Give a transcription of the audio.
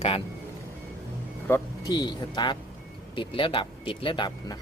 การ รถที่สตาร์ทติดแล้วดับติดแล้วดับนะ